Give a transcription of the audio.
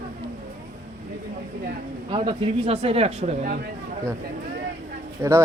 আর একটা three piece আছে, এটা 100 টাকা। এটাও।